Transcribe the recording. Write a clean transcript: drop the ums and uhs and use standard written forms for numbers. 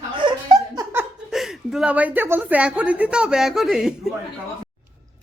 দুলাভাইটা বলছে এখনই দিতে হবে, এখনই।